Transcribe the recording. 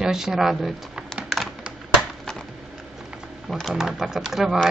Очень радует. Вот она так открывается.